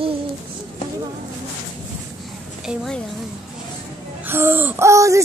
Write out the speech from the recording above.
Oh my god. Oh, there's